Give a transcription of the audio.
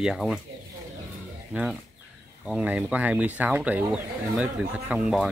Dạo nè. Đó. Con này mà có 26 triệu em mới tiền thịt không bò.